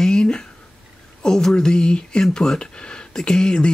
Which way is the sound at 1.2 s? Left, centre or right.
Centre.